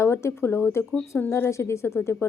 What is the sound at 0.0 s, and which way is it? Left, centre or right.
Speech, left.